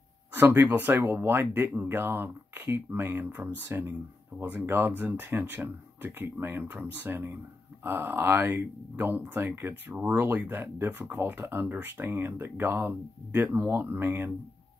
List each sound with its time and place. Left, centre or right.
0.3 s speech: right